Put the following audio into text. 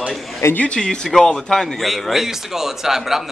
And you two used to go all the time together, right? We used to go all the time, but I'm the